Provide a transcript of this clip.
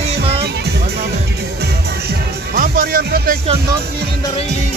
Ma'am. Ma'am, for your protection, don't lean in the railing.